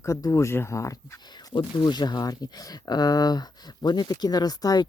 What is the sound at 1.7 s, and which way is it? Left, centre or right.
Speech, left.